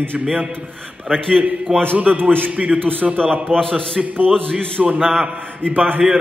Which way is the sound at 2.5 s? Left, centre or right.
Right.